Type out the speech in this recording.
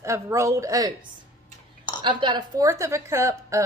Of rolled oats. I've got 1/4 of a cup